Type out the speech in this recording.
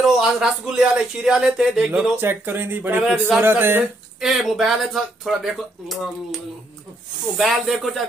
रसगुल्ले वाले, शीरे वाले ते देख गिनो। लुक चेक करो इंदी, बड़ी खूबसूरत है। ए मोबाइल है, थोड़ा देखो, मोबाइल देखो।